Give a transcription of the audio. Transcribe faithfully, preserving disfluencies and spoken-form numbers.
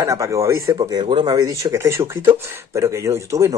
Para que os avise, porque algunos me habéis dicho que estáis suscritos, pero que yo YouTube no.